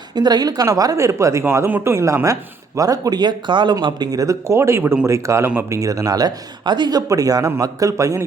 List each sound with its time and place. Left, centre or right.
0.1 s speech: right
4.5 s a man's voice: right
7.1 s speech: right